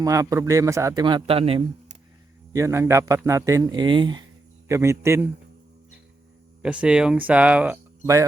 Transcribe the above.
Mga problema sa ating mga tanim, yun ang dapat natin i-gamitin. Kasi yung sa bio